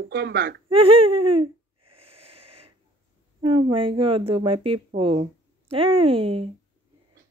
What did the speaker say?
Come back. Oh my God, oh my people. Hey.